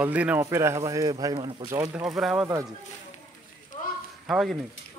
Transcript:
ହଲ୍ଦି ନେ ଅପେରା ହେବା ହେ ଭାଇ ମାନଙ୍କୁ। ହଲ୍ଦି ଅପେରା ହେବା ତ ଆଜି? ହେବା କି ନି?